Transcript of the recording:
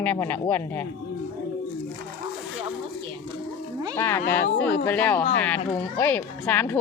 แน่พุ่นน่ะอ้วนแท้ ป้าก็ซื้อไปแล้วห้าถุงเอ้ยสามถุง